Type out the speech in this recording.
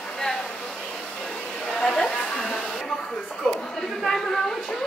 Gaat het? Helemaal goed, kom. Even bij me houden?